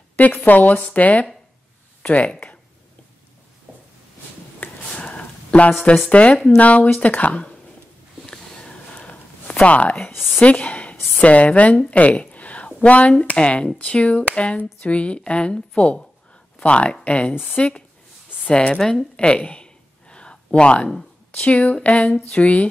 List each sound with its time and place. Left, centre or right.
0.2 s a woman's voice: left
4.8 s a sound: left
6.0 s speech: left
8.3 s a sound: centre
9.7 s speech: left
10.1 s speech: centre
10.4 s speech: left
11.9 s a sound: left
12.8 s speech: left
18.8 s a woman's voice: centre
19.1 s a sound: left
21.3 s speech: left